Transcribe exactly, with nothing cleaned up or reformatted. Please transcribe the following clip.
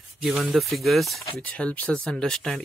Given the figures, which helps us understand.